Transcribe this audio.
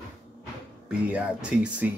B-I-T-C.